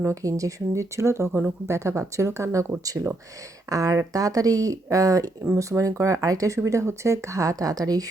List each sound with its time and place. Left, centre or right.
0.1 s speech: right
1.3 s speech: right
1.6 s speech: right